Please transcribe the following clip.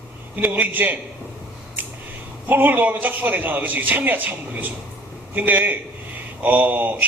근데 우리 이제 홀홀 더하면 짝수가 되잖아. 그치? 참이야, 참. 그래서. 근데,